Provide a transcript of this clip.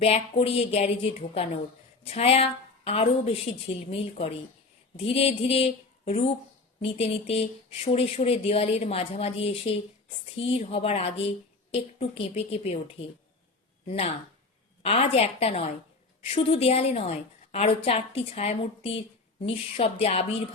Back করিয়ে গ্যারেজে ঢোকানোর। ছায়া আরও বেশি ঝিলমিল করে। ধীরে ধীরে রূপ নিতে নিতে সরে সরে দেওয়ালের মাঝামাঝি এসে স্থির হবার আগে একটু কেঁপে কেঁপে ওঠে। না, আজ একটা নয়, শুধু দেয়ালে নয়, আরও চারটি ছায়ামূর্তির নিঃশব্দে আবির্ভাব।